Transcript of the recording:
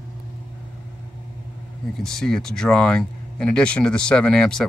You can see it's drawing. In addition to the 7 amps that